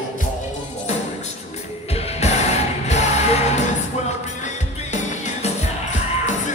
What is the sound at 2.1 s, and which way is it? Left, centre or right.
Music, left.